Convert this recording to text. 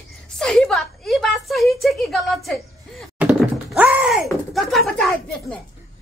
सही बात, ई बात सही छै कि गलत छै? ए ककर बच्चा है पेट में?